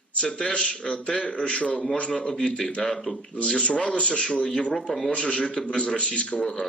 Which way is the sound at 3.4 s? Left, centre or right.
Left.